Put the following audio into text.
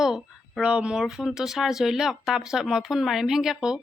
ৰ, মোৰ ফোনটো চাৰ্জ হৈ লওক, তাৰপিছত মই ফোন মাৰিম, সেনকে কওঁ।